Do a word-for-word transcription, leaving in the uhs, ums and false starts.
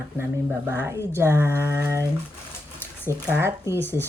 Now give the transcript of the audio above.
Namin babae dyan. Si Cathy, si.